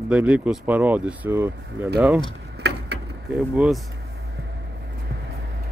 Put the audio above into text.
Dalykus parodysiu vėliau, kaip bus.